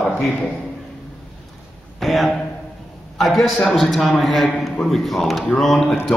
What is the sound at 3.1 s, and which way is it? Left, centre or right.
A man's voice, centre.